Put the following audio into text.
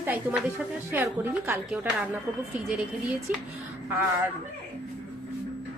তাই তোমাদের সাথে আর শেয়ার করিনি। কালকে ওটা রান্না করবো, ফ্রিজে রেখে দিয়েছি। আর।